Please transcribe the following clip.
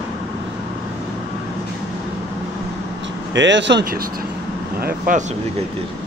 É, Santista. Não é fácil, Vigaiteiro.